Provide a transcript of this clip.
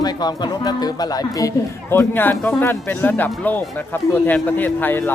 ให้ความเคารพนับถือมาหลายปี ผลงานของท่านเป็นระดับโลกนะครับ ตัวแทนประเทศไทย